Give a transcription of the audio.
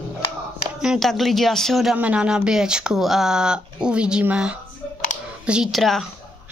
No, tak lidi, asi ho dáme na nabíječku a uvidíme zítra.